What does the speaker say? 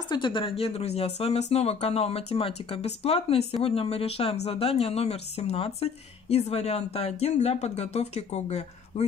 Здравствуйте, дорогие друзья! С вами снова канал Математика бесплатно. Сегодня мы решаем задание номер 17 из варианта 1 для подготовки к ОГЭ.